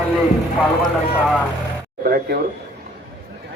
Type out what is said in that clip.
ಅಲ್ಲಿ ಪಾಲ್ಗೊಂಡಂತಹ ಬನಹಟ್ಟಿಯವರು.